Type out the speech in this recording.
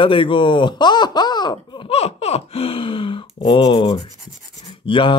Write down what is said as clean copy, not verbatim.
돼, 이거. 야.